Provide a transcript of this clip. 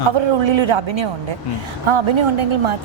അവരുടെ ഉള്ളിലൊരു അഭിനയമുണ്ട്. ആ അഭിനയം ഉണ്ടെങ്കിൽ മാത്രമേ.